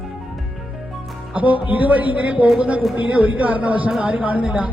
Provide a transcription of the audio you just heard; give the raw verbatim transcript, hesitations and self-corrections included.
അപ്പോ ഇതുവഴി ഇങ്ങനെ പോകുന്ന കുട്ടീനെ ഒരു കാരണവശാൽ ആരും കാണുന്നില്ല.